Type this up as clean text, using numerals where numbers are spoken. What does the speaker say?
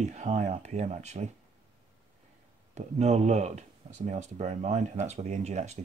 High RPM actually, but no load. That's something else to bear in mind, and that's where the engine actually